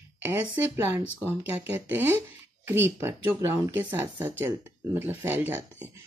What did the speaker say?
ऐसे प्लांट्स को हम क्या कहते हैं? क्रीपर, जो ग्राउंड के साथ साथ चलते, मतलब फैल जाते हैं।